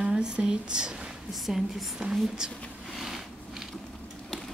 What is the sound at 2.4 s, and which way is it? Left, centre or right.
Speech, centre.